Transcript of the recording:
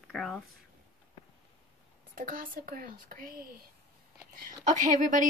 Girls. It's the Gossip Girls. Great. Okay, everybody.